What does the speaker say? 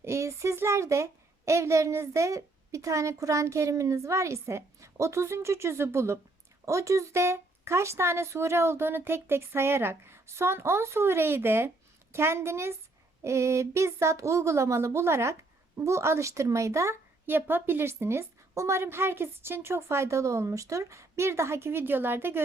Sizler de evlerinizde bir tane Kur'an-ı Kerim'iniz var ise 30. cüzü bulup o cüzde kaç tane sure olduğunu tek tek sayarak son 10 sureyi de kendiniz bizzat uygulamalı bularak bu alıştırmayı da yapabilirsiniz. Umarım herkes için çok faydalı olmuştur. Bir dahaki videolarda görüşmek.